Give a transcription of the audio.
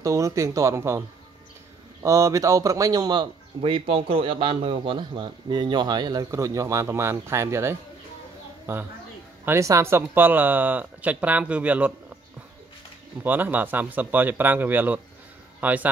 ទូនឹងទៀងទាត់បងប្អូន។ វីដេអូព្រឹកមិញខ្ញុំវីពងក្រូចអត់បានមើលបងប្អូនណាបាទវាញាស់ហើយឥឡូវក្រូចញាស់បានប្រហែលថែមទៀតហើយបាទហើយនេះ37.5គឺវាលុតបងប្អូនណាបាទ37.5គឺវាលុតហើយ។